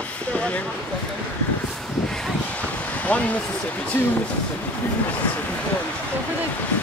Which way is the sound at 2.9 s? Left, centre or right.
Left.